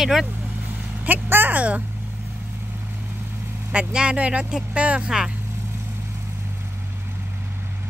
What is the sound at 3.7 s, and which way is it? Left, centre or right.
Speech, right.